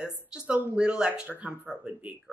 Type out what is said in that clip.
Just a little extra comfort would be great.